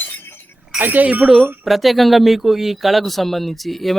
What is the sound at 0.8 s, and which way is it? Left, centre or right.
Speech, right.